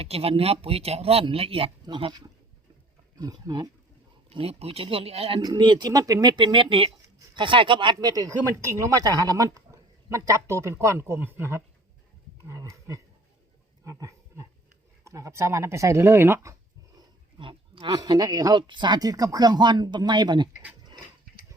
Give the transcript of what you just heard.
เก็บว่าเนื้อปุ๋ยจะร่อนละเอียดนะครับ นะครับ เนื้อปุ๋ยจะร่อนละเอียดอันนี้ที่มันเป็นเม็ดเป็นเม็ดนี่คล้ายๆกับอัดเม็ดคือมันกิ่งลงมาจากหันแล้วมันจับตัวเป็นก้อนกลมนะครับ นะครับ สามารถนำไปใส่ได้เลยเนาะ อ่ะให้นักเอกเขาสาธิตกับเครื่องฮ้อนใหม่บ่เนี่ย